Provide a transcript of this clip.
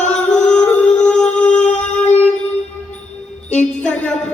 อิสรภ